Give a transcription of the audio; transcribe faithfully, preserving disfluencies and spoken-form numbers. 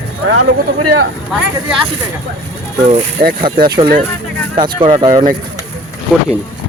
আলু কত করে? তো এক হাতে আসলে কাজ করাটা অনেক কঠিন।